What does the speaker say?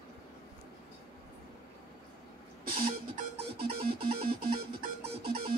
(no speech)